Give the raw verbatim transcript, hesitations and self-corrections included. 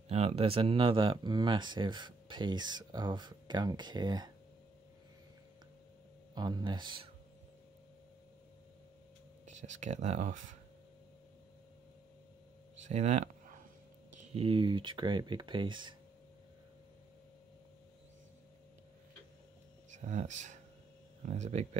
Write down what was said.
Now there's another massive piece of gunk here on this. Just get that off. See that? Huge, great big piece. So that's, and there's a big bit.